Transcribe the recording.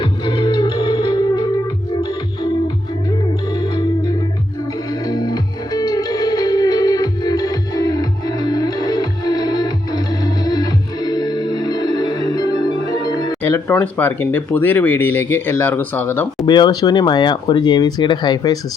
Electronics പാർക്കിന്റെ പുതിയൊരു വീഡിയോയിലേക്ക് എല്ലാവർക്കും സ്വാഗതം. ഉപയോഗശൂന്യമായ ഒരു JVCയുടെ ഹൈഫൈ.